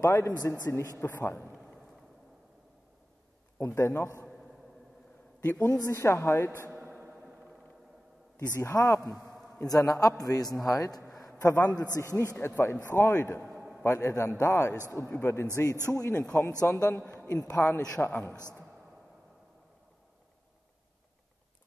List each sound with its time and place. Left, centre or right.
0.0 s a man's voice: left
1.5 s a sound: centre
3.5 s a man's voice: left
5.4 s a man's voice: left
5.7 s a woman's voice: left
6.7 s a sound: right
8.5 s a man's voice: left
12.4 s a woman's voice: left
13.4 s a sound: centre
13.8 s a man's voice: left
18.1 s a woman's voice: centre